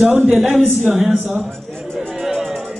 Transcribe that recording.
Your own day. Let me see your hands up.